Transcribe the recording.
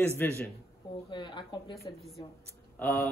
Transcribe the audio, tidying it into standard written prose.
This vision. Pour accomplir cette vision.